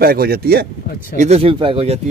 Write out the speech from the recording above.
Pack हो जाती है। अच्छा। इधर से भी पैक हो जाती है।